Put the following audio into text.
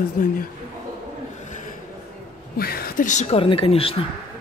Здание. Ой, отель шикарный, конечно.